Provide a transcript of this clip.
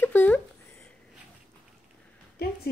Peekaboo. That's